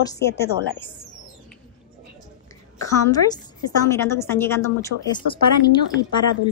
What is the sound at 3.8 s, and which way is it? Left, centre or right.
Speech, centre.